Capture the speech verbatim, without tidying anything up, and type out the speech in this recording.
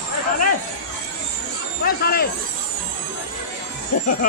साले, ओए साले।